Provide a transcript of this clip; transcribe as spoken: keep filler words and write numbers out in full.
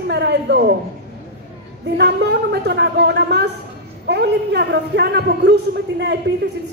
Σήμερα εδώ. Δυναμώνουμε τον αγώνα μας, όλοι μια γροθιά να αποκρούσουμε τη νέα επίθεση της.